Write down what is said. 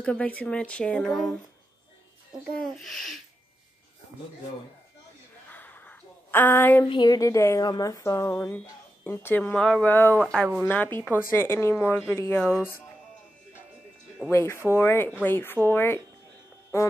Welcome back to my channel. Look, Zoe. I am here today on my phone, and tomorrow I will not be posting any more videos. Wait for it, wait for it. On